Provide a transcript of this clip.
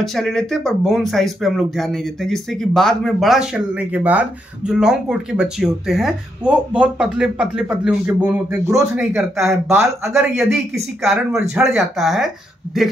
बच्चा ले लेते हैं पर बोन साइज पे हम लोग ध्यान नहीं देते हैं, जिससे कि बाद में बड़ा चलने के बाद जो लॉन्ग कोट के बच्चे होते हैं वो बहुत पतले पतले पतले उनके बोन होते हैं, ग्रोथ नहीं करता है। बाल अगर यदि किसी कारणवश झड़ जाता है,